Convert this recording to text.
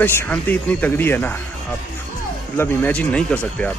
शांति इतनी तगड़ी है ना, आप मतलब इमेजिन नहीं कर सकते आप।